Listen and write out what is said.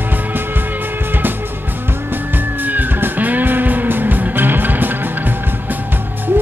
(no speech)